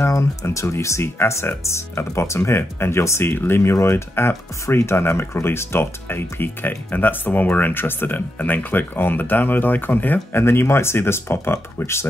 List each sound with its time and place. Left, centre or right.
0.0 s speech: left